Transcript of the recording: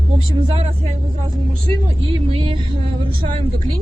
В общем, зараз я його зразу в машину, і ми вирушаємо до клініки.